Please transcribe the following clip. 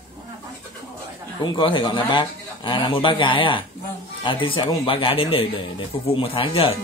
Cũng có thể gọi là bác. À, là một bác gái à? Vâng. À, thì sẽ có một bác gái đến để phục vụ một tháng trời.